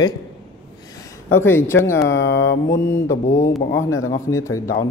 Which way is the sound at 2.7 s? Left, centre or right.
Centre.